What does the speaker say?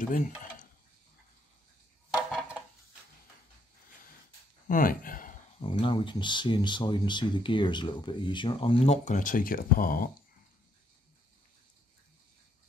Have been. Right, well, now we can see inside and see the gears a little bit easier. I'm not going to take it apart.